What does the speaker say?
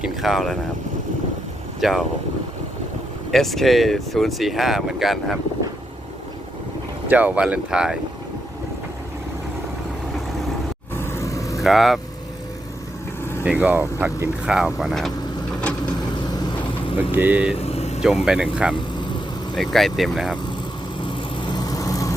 กินข้าวแล้วนะครับ เจ้า SK 045เหมือนกันครับ เจ้าวาเลนไทน์ครับ นี่ก็พักกินข้าวก่อนนะครับ เมื่อกี้จมไปหนึ่งคันในใกล้เต็มนะครับ